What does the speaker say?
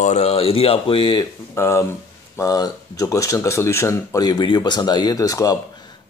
और यदि आपको ये जो क्वेश्चन का सॉल्यूशन और ये वीडियो पसंद आई है तो इसको आप